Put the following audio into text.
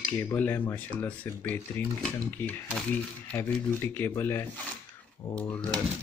Cable है माशाल्लाह से बेहतरीन किस्म की heavy duty cable है और।